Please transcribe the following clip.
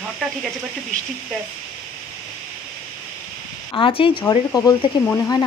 ঝড়টা ঠিক আছে, একটু বৃষ্টি ব্যাস। আজ এই ঝড়ের কবল থেকে মনে হয় না।